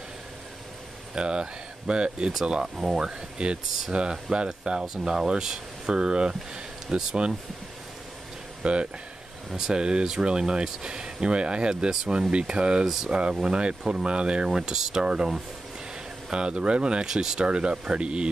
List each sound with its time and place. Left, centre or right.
1.1 s speech: right
8.6 s speech: right
12.8 s speech: centre
13.1 s speech: right